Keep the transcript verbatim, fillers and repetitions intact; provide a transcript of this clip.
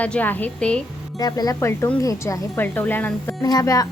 जे आहे ते आपल्याला पलटवून घ्यायचे आहे. पलटवल्यानंतर ह्या.